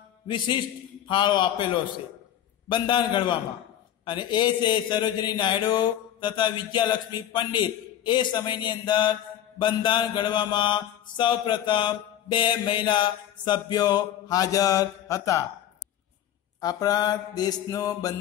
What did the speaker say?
વિશિષ્ટ ફાળો આપેલો છે બંધારણ ઘડવામાં, અને એ છે સરોજિની નાયડુ તથા વિજયાલક્ષ્મી પંડિત. એ સમયની અંદર બંધારણ ઘડવામાં સૌપ્રથમ બે મહિલા સભ્યો હાજર હતા. આપણા દેશનું.